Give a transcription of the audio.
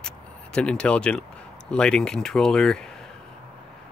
It's an intelligent lighting controller.